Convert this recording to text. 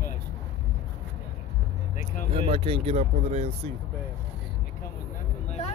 They come Everybody can't get up under there and see. They come with nothing left.